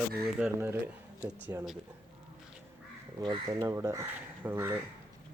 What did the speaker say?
പൂവ് തരുന്നൊരു തെച്ചിയാണിത്. അതുപോലെ തന്നെ ഇവിടെ നമ്മൾ.